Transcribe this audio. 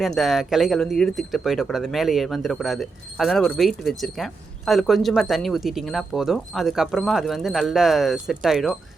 அந்த கிளைகள் வந்து இழுத்துக்கிட்டு போயிடக்கூடாது, மேலே வந்துடக்கூடாது. அதனால் ஒரு வெயிட் வச்சுருக்கேன். அதில் கொஞ்சமாக தண்ணி ஊற்றிட்டிங்கன்னா போதும். அதுக்கப்புறமா அது வந்து நல்லா செட் ஆகிடும்.